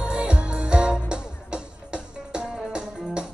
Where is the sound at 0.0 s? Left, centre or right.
Right.